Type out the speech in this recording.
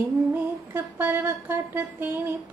தென்மேற்கு பருவக்காற்று தேனி.